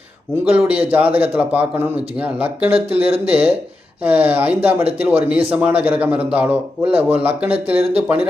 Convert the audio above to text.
உங்களுடைய ஜாதகத்தில் பார்க்கணுன்னு வச்சுக்கோங்க, லக்கணத்திலிருந்து 5ஆம் இடத்தில் ஒரு நீசமான கிரகம் இருந்தாலோ, இல்லை ஒரு லக்கணத்திலிருந்து 12.